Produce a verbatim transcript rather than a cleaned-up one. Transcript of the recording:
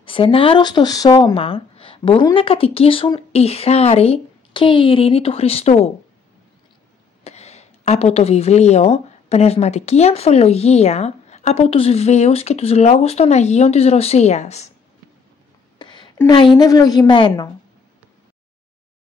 Σε ένα άρρωστο σώμα μπορούν να κατοικήσουν η χάρη και η ειρήνη του Χριστού. Από το βιβλίο Πνευματική Ανθολογία από τους βίους και τους λόγους των Αγίων της Ρωσίας. Να είναι ευλογημένο.